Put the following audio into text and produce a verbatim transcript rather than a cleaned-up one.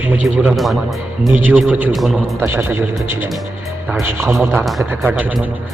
মুজিবুর রহমান নিজেও প্রচুর গণহত্যার সাথে জড়িত ছিলেন। তার ক্ষমতা আঁকড়ে থাকার জন্য।